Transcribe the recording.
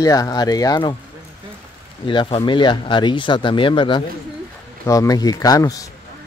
Arellano y la familia Ariza también, ¿verdad? Los mexicanos.